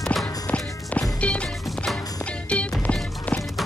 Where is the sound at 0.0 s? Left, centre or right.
Centre.